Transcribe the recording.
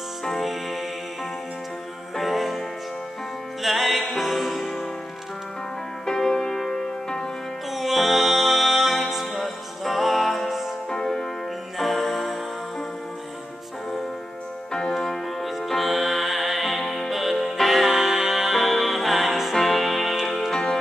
Saved a wretch like me. Once was lost, now am found. Was blind, but now I see.